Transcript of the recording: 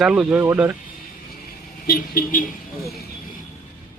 ચાલુ જ હોય ઓર્ડર.